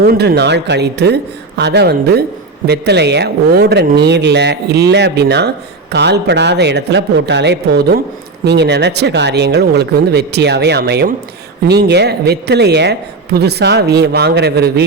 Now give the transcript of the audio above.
3 நாள் கழித்து அதை வந்து வெத்தலையை ஓடுற நீரில் இல்லை அப்படின்னா கால்படாத இடத்துல போட்டாலே போதும். நீங்கள் நினச்ச காரியங்கள் உங்களுக்கு வந்து வெற்றியாகவே அமையும். நீங்கள் வெத்தலையை புதுசாக வாங்குற ஒரு